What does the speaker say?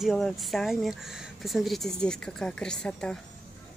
Делают сами. Посмотрите, здесь какая красота.